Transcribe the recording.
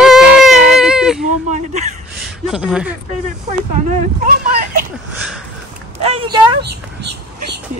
This is Walmart. Your favorite place on earth. Walmart. There you go.